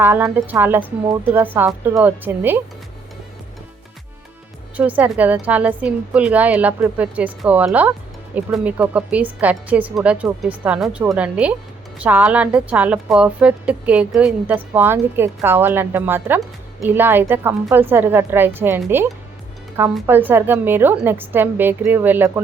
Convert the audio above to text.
చాలా అంటే చాలా స్మూత్గా సాఫ్ట్గా వచ్చింది. చూసారు కదా, చాలా సింపుల్గా ఎలా ప్రిపేర్ చేసుకోవాలో. ఇప్పుడు మీకు ఒక పీస్ కట్ చేసి కూడా చూపిస్తాను చూడండి. చాలా అంటే చాలా పర్ఫెక్ట్ కేక్. ఇంత స్పాంజ్ కేక్ కావాలంటే మాత్రం ఇలా అయితే కంపల్సరీగా ట్రై చేయండి. కంపల్సరీగా మీరు next time bakery వెళ్ళకుండా.